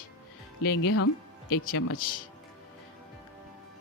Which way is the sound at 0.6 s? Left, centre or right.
Left.